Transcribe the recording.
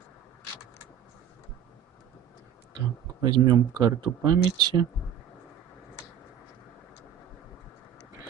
Так, возьмем карту памяти.